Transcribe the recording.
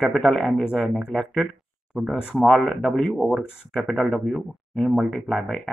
Capital M is neglected, so the small w over capital W multiply by.